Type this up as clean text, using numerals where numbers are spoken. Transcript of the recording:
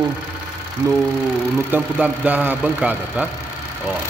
no tampo da bancada, tá? Ó.